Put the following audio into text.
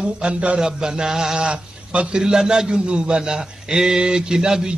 Anta rabbana faghfir lana junubana e kinabi.